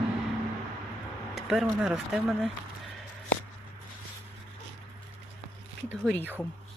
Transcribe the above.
Тепер вона росте в мене під горіхом.